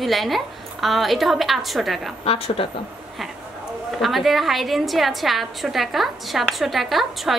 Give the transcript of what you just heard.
লাইনের, এটা হবে 800 টাকা। 800 টাকা। হ্যাঁ, আমাদের হাই রেঞ্জে আছে 800 টাকা, 700 টাকা, 600।